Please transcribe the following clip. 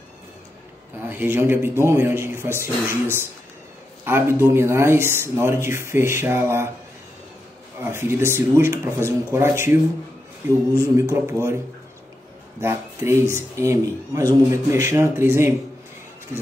Tá? Região de abdômen, onde a gente faz cirurgias abdominais, na hora de fechar lá a ferida cirúrgica para fazer um curativo, eu uso o micropore da 3M. Mais um momento mexendo, 3M. Se quiser.